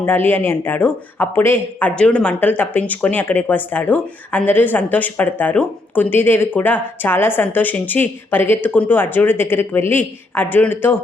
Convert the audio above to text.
ఉండాలి అని అంటాడు. అప్పుడే అర్జునుడు మంటలు తప్పించుకొని అక్కడికి వస్తాడు. అందరూ సంతోషపడతారు. కుంతీదేవి కూడా చాలా సంతోషించి పరిగెత్తుకుంటూ అర్జునుడి దగ్గరికి వెళ్ళి అర్జునుడితో.